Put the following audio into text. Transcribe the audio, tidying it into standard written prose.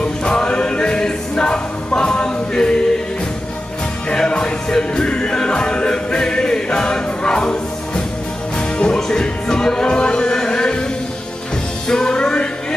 Zum Stall des Nachbarn geht. Er reißt den Hühnern alle Federn raus und schickt sie ohne Hemd zurück.